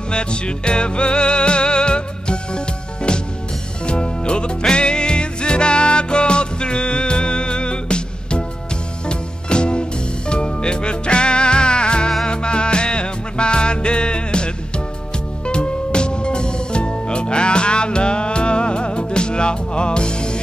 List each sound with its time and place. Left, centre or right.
0.1 s music: left